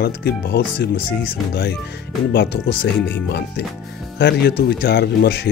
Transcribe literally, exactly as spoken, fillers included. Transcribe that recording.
के बहुत से मसीही समुदाय इन बातों को सही नहीं मानते। खैर, ये तो विचार विमर्श।